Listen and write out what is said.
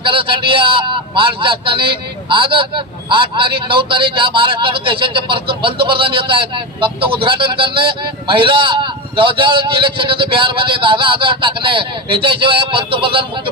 शेतकऱ्यासाठी या महाराष्ट्र शासनाने आजच 8 तारीख, 9 तारीख या महाराष्ट्रामध्ये देशाचे पंतप्रधान येत आहेत. फक्त उद्घाटन करणे, महिला जवळजवळ इलेक्शन बिहारमध्ये 10-10 हजार टाकणे, याच्याशिवाय पंतप्रधान मुख्य.